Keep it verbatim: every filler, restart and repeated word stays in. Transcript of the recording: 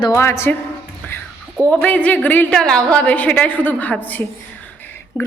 দেওয়া আছে। কবে যে গ্রিলটা লাগাবে সেটাই শুধু ভাবছি।